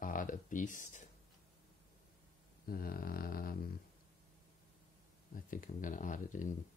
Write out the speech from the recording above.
Add a beast. I think I'm going to add it in.